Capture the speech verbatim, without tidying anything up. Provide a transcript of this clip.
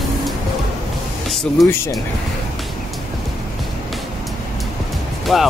Solution. Wow.